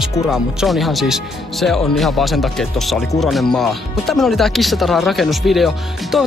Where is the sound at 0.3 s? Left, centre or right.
Centre.